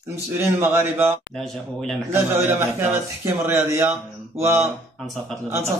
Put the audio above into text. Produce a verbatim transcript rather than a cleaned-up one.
المسؤولين المغاربة لجأوا إلى محكمة لجأوا إلى محكمة التحكيم الرياضية وأنصفت. أنصفت.